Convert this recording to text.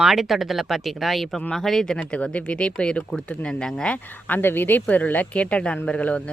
மாடித்தோட்டத்தில் பார்த்தீங்கன்னா இப்போ மகளிர் தினத்துக்கு வந்து விதைப்பயிறு கொடுத்துருந்தாங்க. அந்த விதைப்பயிரில் கேட்ட நண்பர்கள் வந்து